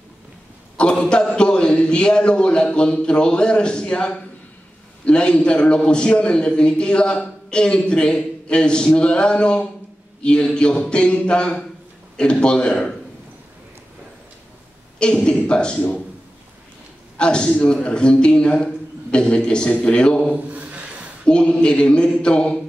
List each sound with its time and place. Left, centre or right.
0.7 s a man's voice: centre
15.2 s a man's voice: centre
17.2 s a man's voice: centre
20.3 s a sound: right
21.3 s a man's voice: centre